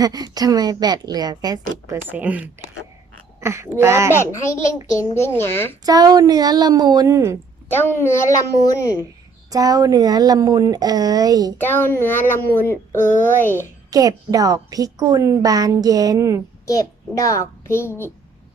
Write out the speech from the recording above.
ทำไมแบตเหลือแค่10%อ่ะ เหลือ ไป แบตให้เล่นเกมด้วยนะ เจ้าเนื้อละมุน เจ้าเนื้อละมุน เจ้าเนื้อละมุนเอ่ย เจ้าเนื้อละมุนเอ้ย เก็บดอกพิกุลบานเย็น เก็บดอกพิ